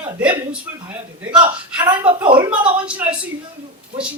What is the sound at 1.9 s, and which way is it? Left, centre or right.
Speech, centre.